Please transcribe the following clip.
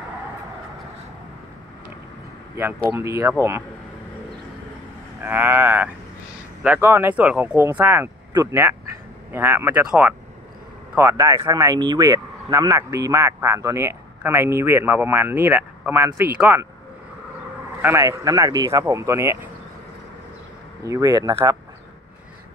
อย่างกลมดีครับผม แล้วก็ในส่วนของโครงสร้างจุดเนี้ย เนี่ยฮะมันจะถอดได้ข้างในมีเวทน้ำหนักดีมากผ่านตัวนี้ ข้างในมีเวทมาประมาณนี่แหละ ประมาณ4ก้อน ข้างในน้ำหนักดีครับผมตัวนี้ มีเวทนะครับ